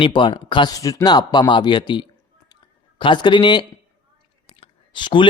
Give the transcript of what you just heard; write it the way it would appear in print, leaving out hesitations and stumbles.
પણ ખાસ સૂચના આપવામાં આવી હતી. ખાસ કરીને સ્કૂલ.